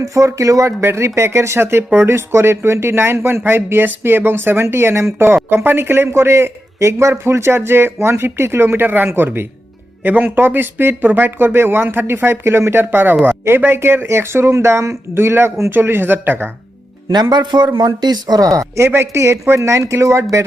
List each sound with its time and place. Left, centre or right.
0.0 s speech: right
0.8 s speech: right
15.7 s speech: right
17.5 s speech: right
18.3 s speech: right
19.1 s speech: right